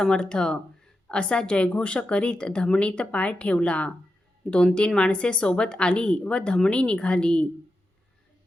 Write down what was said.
समर्थ असा जयघोष करीत धमणीत पाय ठेवला. दोन तीन माणसे सोबत आली व धमणी निघाली.